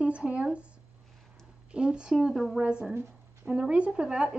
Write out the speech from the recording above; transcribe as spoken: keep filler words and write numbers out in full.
These hands into the resin. And the reason for that